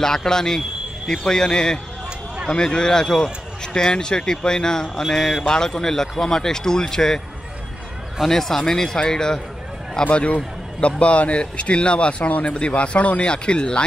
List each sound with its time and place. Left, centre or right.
0.0 s a man's voice: centre
8.2 s a man's voice: centre
10.1 s a man's voice: left